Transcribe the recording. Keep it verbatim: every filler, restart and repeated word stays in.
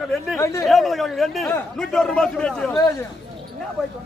வேண்டி ஏமலுக்காக வேண்டி நூத்தி ஒரு ரூபாய் சுபேச்சியம். என்ன போய்?